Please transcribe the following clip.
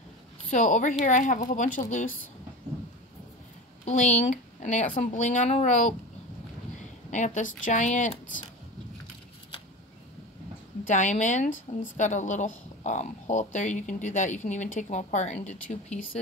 So over here I have a whole bunch of loose bling, and I got some bling on a rope. I got this giant diamond, and it's got a little hole up there. You can do that. You can even take them apart into two pieces.